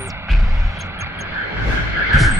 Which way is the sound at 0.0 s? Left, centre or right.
Right.